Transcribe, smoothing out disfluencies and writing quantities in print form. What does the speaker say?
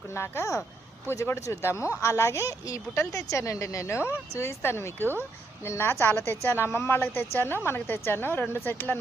కున్నాక పూజ కూడా చూద్దాము. అలాగే ఈ బుట్టలు తెచ్చానండి నేను, చూపిస్తాను మీకు. నిన్న చాలా తెచ్చాను, అమ్మమ్మ వాళ్ళకి తెచ్చాను, మనకు తెచ్చాను, 2 సెట్లు.